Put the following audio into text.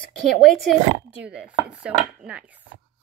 Can't wait to do this. It's so nice.